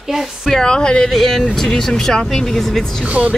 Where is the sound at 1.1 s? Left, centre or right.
Centre.